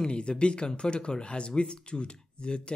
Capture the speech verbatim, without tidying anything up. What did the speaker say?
The Bitcoin protocol has withstood the